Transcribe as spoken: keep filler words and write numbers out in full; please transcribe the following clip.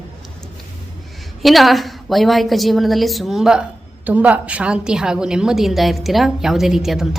ಇನ್ನು ವೈವಾಹಿಕ ಜೀವನದಲ್ಲಿ ತುಂಬ ತುಂಬ ಶಾಂತಿ ಹಾಗೂ ನೆಮ್ಮದಿಯಿಂದ ಇರ್ತೀರಾ. ಯಾವುದೇ ರೀತಿಯಾದಂಥ.